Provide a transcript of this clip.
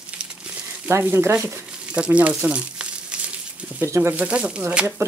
Там виден график, как менялась цена. Вот перед тем, как заказывать, я